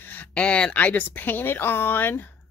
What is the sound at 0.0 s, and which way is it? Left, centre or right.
Speech, left.